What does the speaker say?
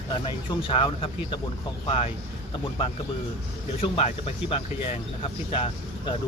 ในช่วงเช้านะครับที่ตำบลคลองควายตำบลบางกระบือ เดี๋ยวช่วงบ่ายจะไปที่บางขะแยงนะครับที่จะดู